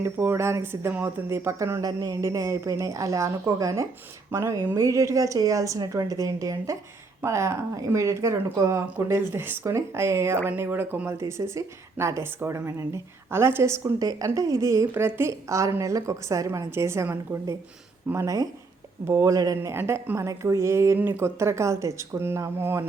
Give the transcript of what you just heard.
ఎండిపోవడానికి సిద్ధమవుతుంది, పక్క నుండి అన్నీ ఎండినాయి అయిపోయినాయి అలా అనుకోగానే మనం ఇమీడియట్గా చేయాల్సినటువంటిది ఏంటి అంటే, మన ఇమీడియట్గా 2 కుండీలు తీసుకొని అవన్నీ కూడా కొమ్మలు తీసేసి నాటేసుకోవడమేనండి. అలా చేసుకుంటే అంటే ఇది ప్రతి 6 నెలలకు ఒకసారి మనం చేసామనుకోండి, మన బోలెడన్ని అంటే మనకు ఎన్ని కొత్త రకాలు తెచ్చుకున్నామో.